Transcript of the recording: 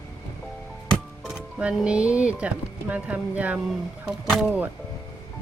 วันนี้จะมาทำยำข้าวโพด